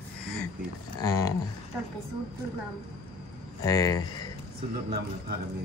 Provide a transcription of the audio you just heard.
ตอนไปสูดน้ำ เออ สุดรถน้ำแล้วพากันมี